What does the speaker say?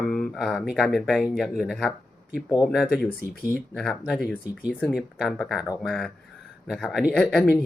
มีการเปลี่ยนแปลงอย่างอื่นนะครับ พี่โป๊ปน่าจะอยู่สีพีชนะครับ น่าจะอยู่สีพีชซึ่งมีการประกาศออกมานะครับ อันนี้แอดมิน